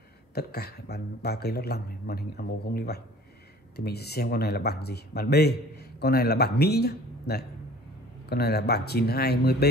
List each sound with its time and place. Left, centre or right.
0.3 s speech: left